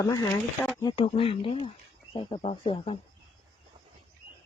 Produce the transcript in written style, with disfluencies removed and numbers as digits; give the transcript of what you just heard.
มาหาคือเก่า อย่าตกน้ำเด้อ ใส่กระเป๋าเสื้อก่อน